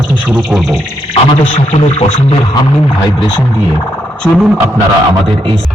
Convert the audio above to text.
শুরু করব আমাদের সকলের পছন্দের হামিং ভাইব্রেশন দিয়ে। চলুন আপনারা আমাদের এই।